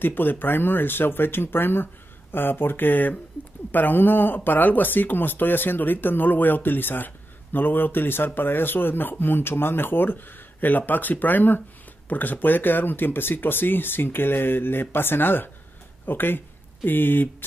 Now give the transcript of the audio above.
Tipo de primer, el self-etching primer, porque para algo así como estoy haciendo ahorita no lo voy a utilizar. No lo voy a utilizar para eso, es mucho más mejor el epoxy primer, porque se puede quedar un tiempecito así sin que le pase nada, ok. Y